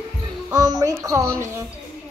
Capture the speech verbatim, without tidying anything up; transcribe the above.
Um, recall me.